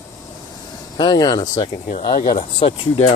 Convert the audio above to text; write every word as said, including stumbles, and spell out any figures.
Hang on a second here. I gotta set you down.